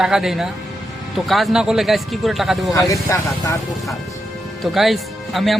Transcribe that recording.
টাকা দেয় না। তো কাজ না করলে গাইস কি করে টাকা দেবো গাইস? টাকা তারপর কাজ। তো গাইস আমি।